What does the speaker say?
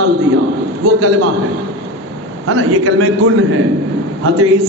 दिया, वो कलमा है ना, ये कलमे कुन है। हज़रत।